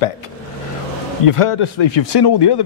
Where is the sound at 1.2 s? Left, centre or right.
Left.